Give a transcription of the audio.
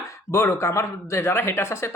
বলুক, আমার যারা হেটার্স আছে।